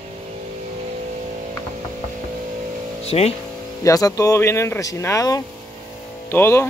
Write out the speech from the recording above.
Sí, ya está todo bien enresinado, todo.